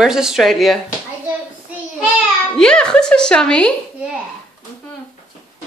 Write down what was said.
Where's Australia? I don't see it. Here. Ja, goed zo, Sammy. Yeah.